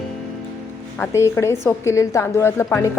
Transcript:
आता इकडे सोक केलेलं तांदूळातलं पाणी.